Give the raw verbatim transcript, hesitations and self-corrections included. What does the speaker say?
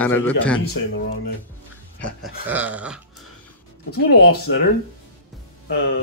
Out of ten. You got me saying the wrong name. It's a little off-centered. Um,